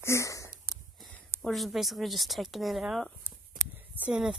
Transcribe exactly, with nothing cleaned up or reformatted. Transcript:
We're just basically just checking it out, seeing if